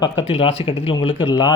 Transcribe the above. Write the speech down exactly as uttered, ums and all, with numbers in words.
பக்கத்தில் ராசி கட்டத்தில் உங்களுக்கு லா.